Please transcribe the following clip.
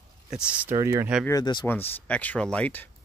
It's sturdier and heavier. This one's extra light.